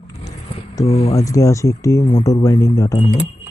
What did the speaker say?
তো আজকে আসি একটি motor binding data নিয়ে।